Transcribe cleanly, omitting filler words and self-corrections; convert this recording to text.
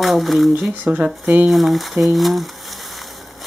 É o brinde, se eu já tenho, não tenho.